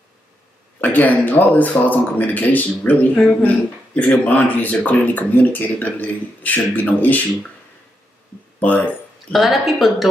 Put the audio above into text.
Again, all this falls on communication, really. I mean, if your boundaries are clearly communicated, then there should be no issue. But a lot of people